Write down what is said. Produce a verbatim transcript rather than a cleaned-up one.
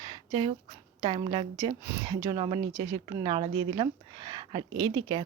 যাই হোক, টাইম লাগছে, এর জন্য আমার নিচে এসে একটু নাড়া দিয়ে দিলাম। আর এইদিকে।